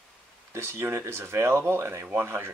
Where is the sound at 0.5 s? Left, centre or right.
Right.